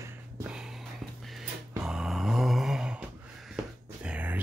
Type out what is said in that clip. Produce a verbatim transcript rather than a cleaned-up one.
Oh, there's